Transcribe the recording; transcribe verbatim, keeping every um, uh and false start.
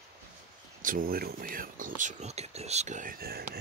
So why don't we have a closer look at this guy then, eh?